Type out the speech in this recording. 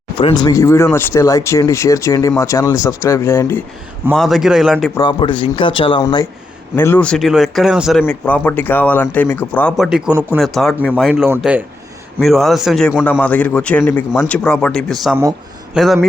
Friends, మీకు ఈ video నచ్చితే లైక్ చేయండి, షేర్ చేయండి, మా ఛానల్ని సబ్స్క్రైబ్ చేయండి. మా దగ్గర ఇలాంటి ప్రాపర్టీస్ ఇంకా చాలా ఉన్నాయి. నెల్లూరు సిటీలో ఎక్కడైనా సరే మీకు ప్రాపర్టీ కావాలంటే, మీకు ప్రాపర్టీ కొనుక్కునే థాట్ మీ మైండ్లో ఉంటే మీరు ఆలస్యం చేయకుండా మా దగ్గరికి వచ్చేయండి. మీకు మంచి ప్రాపర్టీ ఇప్పిస్తాము. లేదా మీ